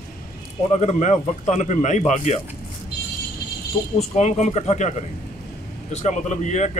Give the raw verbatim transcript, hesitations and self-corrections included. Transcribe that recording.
और अगर मैं वक्त आने पे मैं ही भाग गया तो उस कौम को हम इकट्ठा क्या करेंगे? इसका मतलब ये है कि।